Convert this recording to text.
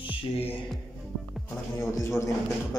Și la mine e o dezordine, pentru că